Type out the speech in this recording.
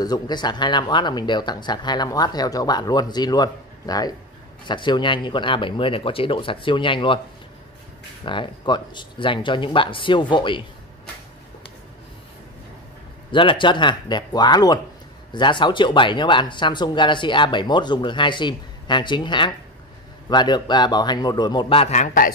Dụng cái sạc 25W là mình đều tặng sạc 25W theo cho bạn luôn, zin luôn. Đấy, sạc siêu nhanh, như con A70 này có chế độ sạc siêu nhanh luôn. Đấy, còn dành cho những bạn siêu vội. Rất là chất ha, đẹp quá luôn. Giá 6,7 triệu nha bạn. Samsung Galaxy A71 dùng được hai sim, hàng chính hãng và được bảo hành 1 đổi 1 3 tháng tại.